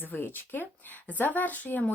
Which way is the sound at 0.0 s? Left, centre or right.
Left.